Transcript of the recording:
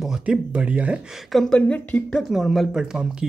बहुत ही बढ़िया है। कंपनी ने ठीक ठाक नॉर्मल परफॉर्म की।